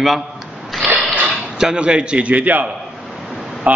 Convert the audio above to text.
方，这样就可以解决掉了。